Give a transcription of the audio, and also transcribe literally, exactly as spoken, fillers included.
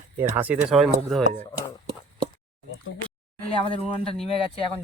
এর হাসিতে সবাই মুগ্ধ হয়ে যায়। আমাদের উনুনটা নিভে গেছে এখন।